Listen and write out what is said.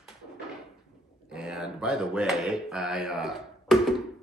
And by the way, I